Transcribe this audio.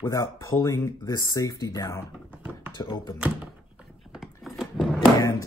without pulling this safety down to open them. And